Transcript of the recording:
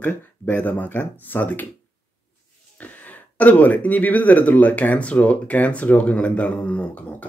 ഭേദമാക്കാൻ സാധിക്കും. അതുപോലെ ഇനി വിവിധ തരത്തിലുള്ള ക്യാൻസർ രോഗങ്ങൾ എന്താണെന്ന് നമുക്ക് നോക്കാം.